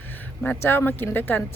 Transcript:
มาเจ้า มากิ๋นตวยกั๋นเ